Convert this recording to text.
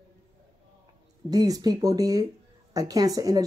These people did. A Cancer energy.